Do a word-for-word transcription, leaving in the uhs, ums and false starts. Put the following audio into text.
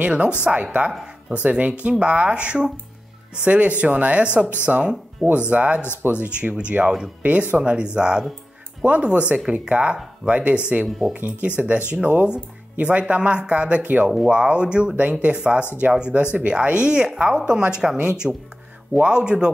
Ele não sai, tá? Então você vem aqui embaixo, seleciona essa opção, usar dispositivo de áudio personalizado. Quando você clicar, vai descer um pouquinho aqui, você desce de novo e vai estar marcado aqui, ó, o áudio da interface de áudio U S B. Aí, automaticamente, o, o áudio do